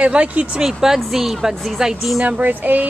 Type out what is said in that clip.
I'd like you to meet Bugsy. Bugsy's ID number is A.